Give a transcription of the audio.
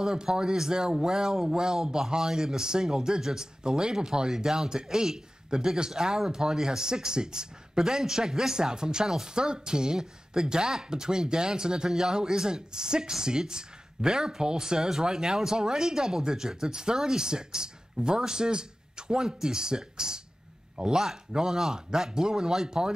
Other parties, they're well, well behind in the single digits. The Labor Party down to 8. The biggest Arab party has 6 seats. But then check this out from Channel 13. The gap between Gantz and Netanyahu isn't 6 seats. Their poll says right now it's already double digits. It's 36 versus 26. A lot going on. That blue and white party.